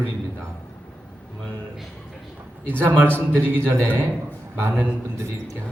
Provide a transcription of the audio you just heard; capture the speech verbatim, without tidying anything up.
입니다. 정말 인사 말씀드리기 전에 많은 분들이 이렇게.